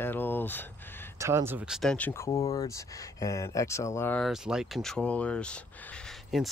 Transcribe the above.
Pedals, tons of extension cords and XLRs, light controllers.